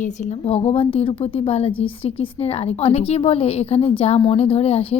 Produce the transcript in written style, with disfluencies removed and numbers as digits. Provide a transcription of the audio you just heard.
গিয়েছিলাম। ভগবান তিরুপতি বালাজি শ্রীকৃষ্ণের আরেক। অনেকেই বলে এখানে যা মনে ধরে আসে।